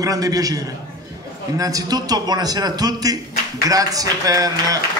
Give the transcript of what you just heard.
Grande piacere. Innanzitutto buonasera a tutti, grazie per